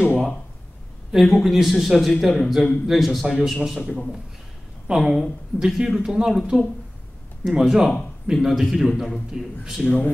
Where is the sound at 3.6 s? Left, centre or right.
Centre.